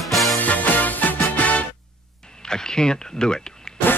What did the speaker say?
I can't do it.